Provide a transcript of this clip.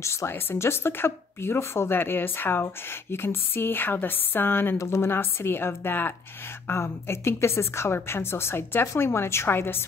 Slice. And just look how beautiful that is, how you can see how the sun and the luminosity of that. I think this is color pencil, so I definitely want to try this.